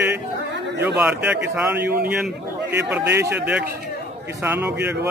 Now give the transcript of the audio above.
जो भारतीय किसान यूनियन के प्रदेश अध्यक्ष किसानों की अगुवाई।